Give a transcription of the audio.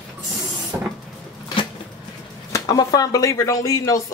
I'm a firm believer, don't leave no